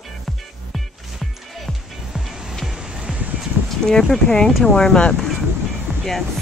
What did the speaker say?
We are preparing to warm up. Yes.